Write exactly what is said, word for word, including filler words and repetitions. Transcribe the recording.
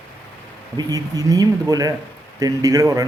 അപ്പോൾ ഇനിയും ഇതുപോലെ തെണ്ടികൾ കുറേ.